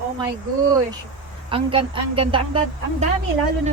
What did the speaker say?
Oh my gosh. Ang ganda, ang dami, lalo na.